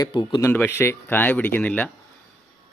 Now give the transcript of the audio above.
പൂക്കുന്നുണ്ട്, പക്ഷേ കായ പിടിക്കുന്നില്ല.